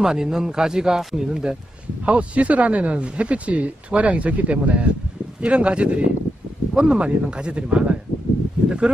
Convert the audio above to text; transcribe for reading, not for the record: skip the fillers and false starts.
만 있는 가지가 있는데 하우스 시설 안에는 햇빛이 투과량이 적기 때문에 이런 가지들이 꽃눈만 있는 가지들이 많아요. 근데 그런